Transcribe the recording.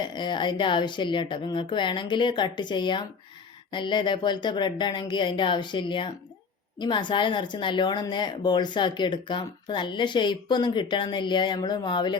അതിന്റെ ആവശ്യമില്ല കേട്ടോ. നിങ്ങൾക്ക് വേണമെങ്കിൽ കട്ട് ചെയ്യാം. നല്ല ഇതേപോലത്തെ ബ്രെഡാണെങ്കിൽ അതിന്റെ ആവശ്യമില്ല. ഇനി മസാല നിറച്ച് നല്ലോണം ഒന്ന് ബോൾസാക്കി എടുക്കാം. അപ്പോൾ നല്ല ഷേപ്പൊന്നും കിട്ടണമെന്നില്ല. നമ്മൾ മാവിൽ.